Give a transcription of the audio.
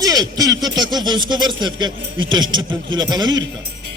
Nie, tylko taką wąską warstewkę i też 3 punkty dla pana Mirka.